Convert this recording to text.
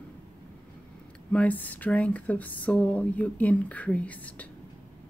My strength of soul you increased.